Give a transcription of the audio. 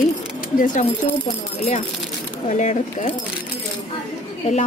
Just அவங்க show பண்ணுவாங்க இல்லையா விளையாடுறதுக்கு. எல்லாம்.